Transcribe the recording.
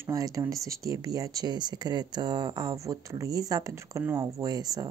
Nu are de unde să știe Bia ce secret a avut Luiza, pentru că nu au voie să